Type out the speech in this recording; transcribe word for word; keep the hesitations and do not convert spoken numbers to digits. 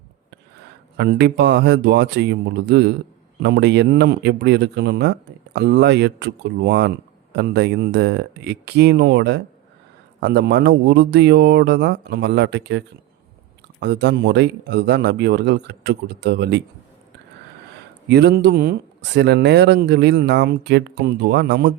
கண்டிப்பாக துவா செய்யும் பொழுது நம்முடைய எண்ணம் எப்படி இருக்கணும்னா, அல்லாஹ் ஏற்றுக்கொள்வான் அந்த இந்த யக்கீனோட, அந்த மன உறுதியோடு தான் நம்ம அல்லாட்ட கேட்கணும். அதுதான் முறை, அதுதான் நபி அவர்கள் கற்றுக் கொடுத்த வழி. இருந்தும் சில நேரங்களில் நாம் கேட்கும் துவா நமக்கு.